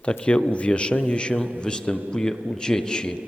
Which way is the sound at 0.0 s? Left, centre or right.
Left.